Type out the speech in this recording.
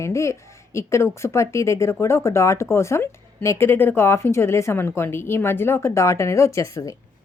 ఇక్కడ ఉక్సు పట్టి దగ్గర కూడా ఒక డాట్ కోసం నెక్ దగ్గర ఒక హాఫ్ ఇంచ్ వదిలేసామనుకోండి, ఈ మధ్యలో ఒక డాట్ అనేది వచ్చేస్తుంది.